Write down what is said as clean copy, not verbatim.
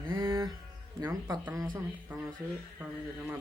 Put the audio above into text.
പിന്നെ ഞാൻ 10-ാം ക്ലാസ്സാണ്. 10-ാം ക്ലാസ് ആണ്. പിന്നെ.